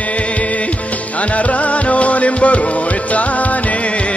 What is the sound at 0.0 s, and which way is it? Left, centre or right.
Music, left.